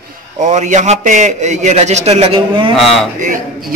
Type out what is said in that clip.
और यहाँ पे ये रजिस्टर लगे हुए हैं। हाँ।